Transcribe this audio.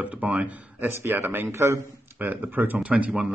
By SV Adamenko, the Proton 21